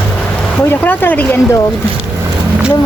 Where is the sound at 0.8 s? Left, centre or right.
Left.